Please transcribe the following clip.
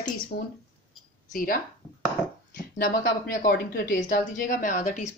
Teaspoon ज़ीरा। नमक आप अपने according to test डाल दीजिएगा। मैं आधा टीस्पून।